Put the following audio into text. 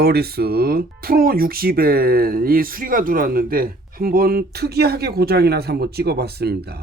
에어리스 프로 60N이 수리가 들어왔는데 한번 특이하게 고장이 나서 한번 찍어봤습니다.